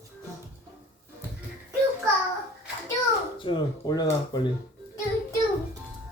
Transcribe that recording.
쭉 올려놔 빨리. 뚜.